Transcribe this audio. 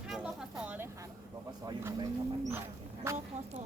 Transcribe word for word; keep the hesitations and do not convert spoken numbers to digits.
ข้างบขสเลยค่ะ บกสอยู่ตรงไหนครับอธิบาย บขส.